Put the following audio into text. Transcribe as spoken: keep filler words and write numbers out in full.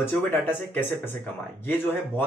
बचे हुए डाटा से कैसे पैसे कमाएं, ये जो है बहुत।